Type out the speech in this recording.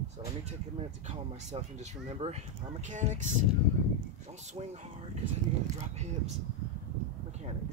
So let me take a minute to calm myself and just remember my mechanics. Don't swing hard because then you're going to drop hips. Mechanics.